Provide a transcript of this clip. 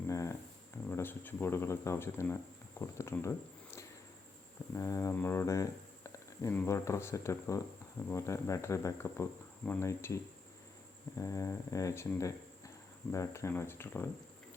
പിന്നെ ഇവിടെ സ്വിച്ച് ബോർഡുകളൊക്കെ ആവശ്യത്തിന് കൊടുത്തിട്ടുണ്ട്. പിന്നെ നമ്മളുടെ ഇൻവെർട്ടർ സെറ്റപ്പ്, അതുപോലെ ബാറ്ററി ബാക്കപ്പ് 180 AHന്റെ ബാറ്ററിയാണ് വെച്ചിട്ടുള്ളത്.